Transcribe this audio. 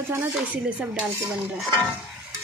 था ना, तो इसीलिए सब डाल के बन रहा है।